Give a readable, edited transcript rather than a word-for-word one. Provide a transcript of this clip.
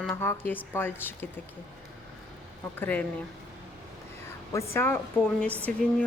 На ногах є пальчики такі окремі. Оця повністю.